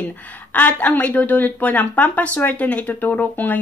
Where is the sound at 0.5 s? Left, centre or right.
Left.